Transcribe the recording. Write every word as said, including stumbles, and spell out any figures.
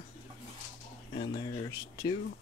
And there's two.